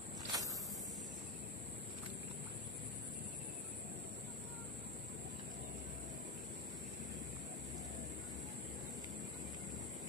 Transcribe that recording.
(no speech)